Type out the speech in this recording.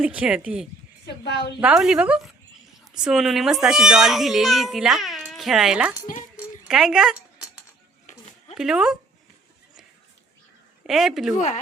खेळती बावली बघू. सोनूने मस्त अशी डॉल दिलेली तिला खेळायला. काय ग पिलू, ए पिलू.